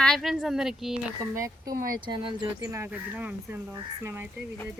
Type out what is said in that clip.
Hi friends అందరికీ, welcome back to my channel Jyothi Nagarjuna Vamsam vlogs. మేమైతే village.